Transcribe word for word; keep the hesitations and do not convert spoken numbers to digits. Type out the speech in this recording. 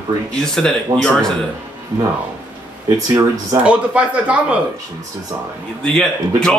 You just said that. You already said that. No. It's here exactly. Oh, the five Saitama. Design. Yeah. In between.